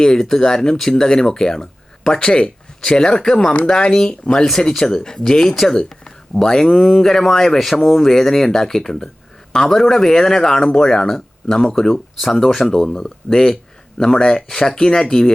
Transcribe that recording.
എഴുത്തുകാരനും ചിന്തകനുമൊക്കെയാണ്. പക്ഷേ ചിലർക്ക് മംദാനി മത്സരിച്ചത്, ജയിച്ചത് ഭയങ്കരമായ വിഷമവും വേദനയും ഉണ്ടാക്കിയിട്ടുണ്ട്. അവരുടെ വേദന കാണുമ്പോഴാണ് നമുക്കൊരു സന്തോഷം തോന്നുന്നത്. ദേ നമ്മുടെ ഷക്കീന TV.